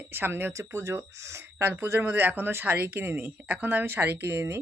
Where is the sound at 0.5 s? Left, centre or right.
Right.